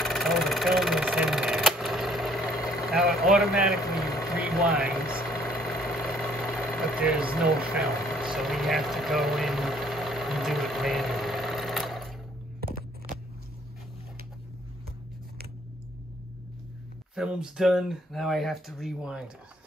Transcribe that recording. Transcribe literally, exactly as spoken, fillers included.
So the film is in there. Now it automatically rewinds, but there's no film, so we have to go in and do it manually. Film's done. Now I have to rewind it.